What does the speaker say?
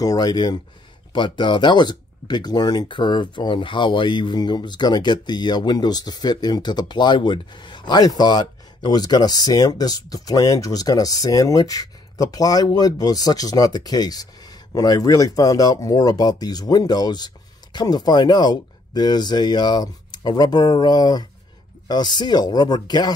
Go right in. But that was a big learning curve on how I even was going to get the windows to fit into the plywood. I thought it was going to the flange was going to sandwich the plywood, but such is not the case. When I really found out more about these windows, come to find out, there's a rubber seal, rubber